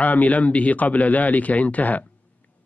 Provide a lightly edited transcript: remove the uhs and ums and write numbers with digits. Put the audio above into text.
عاملا به قبل ذلك. انتهى.